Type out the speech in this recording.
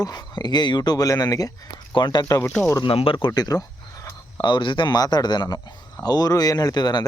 ಹೀಗೆ ಯೂಟ್ಯೂಬಲ್ಲೇ ನನಗೆ ಕಾಂಟ್ಯಾಕ್ಟ್ ಆಗಿಬಿಟ್ಟು ಅವ್ರ ನಂಬರ್ ಕೊಟ್ಟಿದ್ದರು. ಅವ್ರ ಜೊತೆ ಮಾತಾಡಿದೆ ನಾನು. ಅವರು ಏನು ಹೇಳ್ತಿದ್ದಾರೆ ಅಂದರೆ.